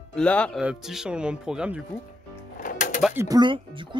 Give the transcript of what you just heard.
Là, petit changement de programme du coup. Bah il pleut, du coup.